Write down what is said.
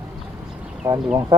Kanduang.